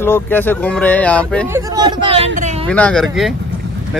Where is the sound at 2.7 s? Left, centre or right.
Centre.